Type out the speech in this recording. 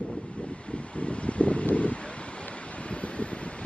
(no speech)